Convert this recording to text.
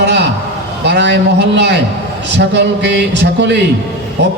পাড়ায় মহল্লায় সকলেই।